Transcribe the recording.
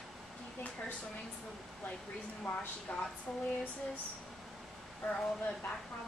Do you think her swimming's the reason why she got scoliosis? Or all the back problems?